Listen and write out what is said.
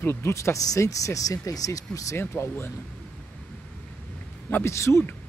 Produtos está 166% ao ano. Um absurdo.